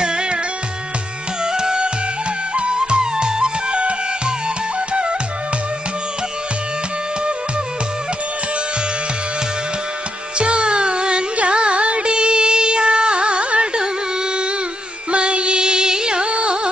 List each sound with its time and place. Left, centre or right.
0.0 s music: right
1.4 s music: right
10.3 s music: right
15.0 s music: right